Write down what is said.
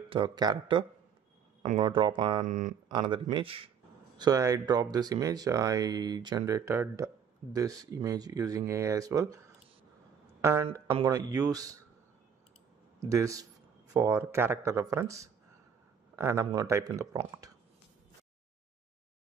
The character. I'm going to drop on another image. So I dropped this image. I generated this image using AI as well. And I'm going to use this for character reference, and I'm going to type in the prompt.